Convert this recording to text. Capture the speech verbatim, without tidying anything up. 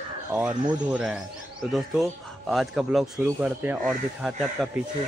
और मुंह धो रहे हैं। तो दोस्तों आज का ब्लॉग शुरू करते हैं और दिखाते हैं आपका पीछे।